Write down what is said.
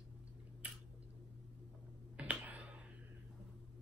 (no speech)